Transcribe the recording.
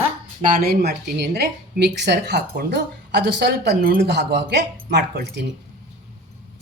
ನಾನೇನು ಮಾಡ್ತೀನಿ ಅಂದರೆ ಮಿಕ್ಸರ್ಗೆ ಹಾಕ್ಕೊಂಡು ಅದು ಸ್ವಲ್ಪ ನುಣ್ಣಗೆ ಆಗೋ ಹಾಗೆ ಮಾಡ್ಕೊಳ್ತೀನಿ.